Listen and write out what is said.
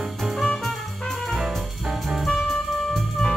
(no speech)